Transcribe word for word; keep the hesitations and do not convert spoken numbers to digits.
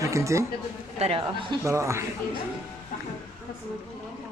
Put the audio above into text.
اسمك انت؟ براءة. براءة.